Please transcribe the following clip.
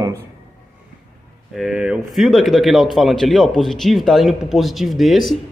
Ohms. O fio daquele alto-falante ali, ó, positivo, tá indo pro positivo desse.